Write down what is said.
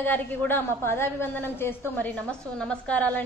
గారికి కూడా మా పాదాభివందనం చేస్తూ మరి నమస్కారాలు.